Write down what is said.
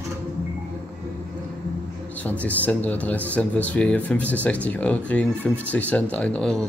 20 Cent oder 30 Cent, wirst wir hier 50, 60 Euro kriegen, 50 Cent, 1 Euro.